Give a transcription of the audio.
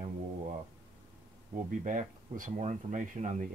And we'll be back with some more information on the